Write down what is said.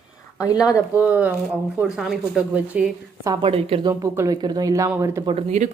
இல்லாதப்போ அவங்க சாமி ஃபோட்டோவுக்கு வச்சு சாப்பாடு வைக்கிறதும் பூக்கள் வைக்கிறதும் இல்லாமல் வருத்தப்படுறதும்.